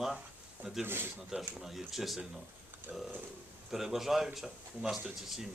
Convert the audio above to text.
Не дивлячись на те, що вона є чисельно переважаюча, у нас 37.